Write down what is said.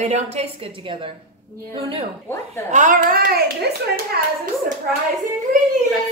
They don't taste good together. Yeah. Who knew? What the? All right, this one has a surprise ingredient.